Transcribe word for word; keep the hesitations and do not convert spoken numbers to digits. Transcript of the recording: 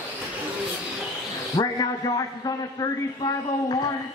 Right now, Josh is on a thirty-five oh one.